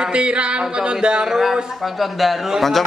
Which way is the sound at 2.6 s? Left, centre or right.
Centre.